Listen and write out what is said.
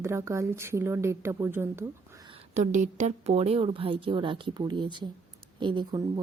ভদ্রাকাল ছিল 1:30 পর্যন্ত, তো 1:30টার পরে ওর ভাইকে ও রাখি পরিয়েছে। এই দেখুন।